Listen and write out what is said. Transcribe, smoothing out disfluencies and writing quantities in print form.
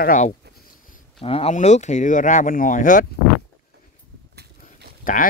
Rồi. Ống nước thì đưa ra bên ngoài hết. Cả.